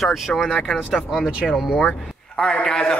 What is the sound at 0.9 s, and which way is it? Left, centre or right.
Speech, centre.